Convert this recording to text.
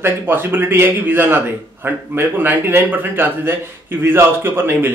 है कि पॉसिबिलिटी है कि वीज़ा ना दे। मेरे को 99% चांसेस है कि वीज़ा उसके ऊपर नहीं मिलेगा।